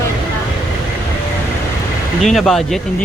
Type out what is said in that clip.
Hindi na budget, hindi.